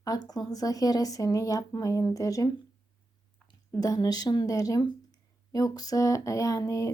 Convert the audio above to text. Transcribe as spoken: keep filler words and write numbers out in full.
Aklınıza her eseni yapmayın derim. Danışın derim. Yoksa yani.